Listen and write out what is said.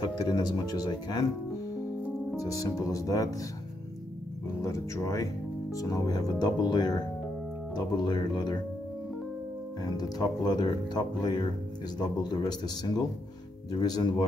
Tucked it in as much as I can. It's as simple as that. We'll let it dry. So now we have a double layer leather, and the top layer is double, the rest is single. The reason why